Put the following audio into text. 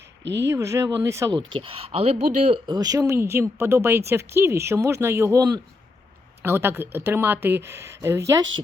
І вже вони солодкі. Але буде, що мені подобається в ківі, що можна його отак тримати в ящик.